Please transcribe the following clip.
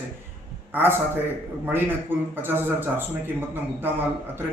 આ સાથે મળીને કુલ 50,400ની કિંમતનો મુદ્દામાલ અત્રે.